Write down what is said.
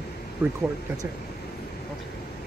Record, that's it. Okay.